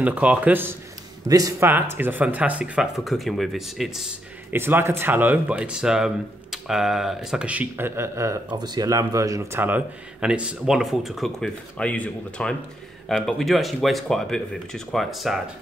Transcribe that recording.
The carcass. This fat is a fantastic fat for cooking with. It's like a tallow, but it's like a sheep, obviously a lamb version of tallow, and it's wonderful to cook with. I use it all the time, but we do actually waste quite a bit of it, which is quite sad.